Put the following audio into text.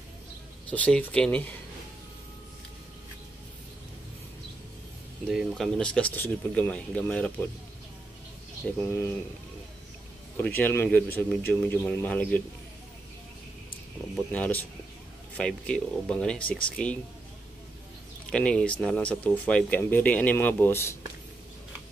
So safe kay ni. Then makaminas gastos gyud pud gamay, gamay ra pod. Kay kung original man gyud bisag medyo mahal-mahal gyud. Mabot na halos 5K o bang gani 6K. Kani is na lang sa 2.5 kay ang bearing ani mga boss.